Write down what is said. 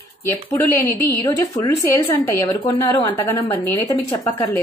ఎప్పుడు లేనిది ఈ రోజే ఫుల్ సేల్స్ అంట. ఎవరు కొన్నారో అంతగానం మరి నేనైతే మీకు చెప్పక్కర్లేదు.